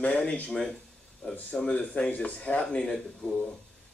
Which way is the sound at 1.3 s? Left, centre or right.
Left.